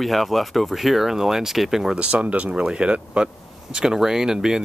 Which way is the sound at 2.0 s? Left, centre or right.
Right.